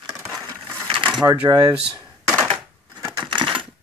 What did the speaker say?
Hard drives.